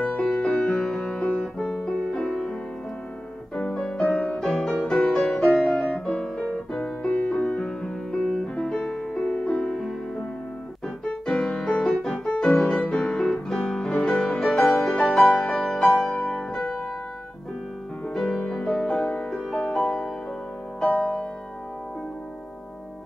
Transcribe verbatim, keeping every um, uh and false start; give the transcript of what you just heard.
(no speech)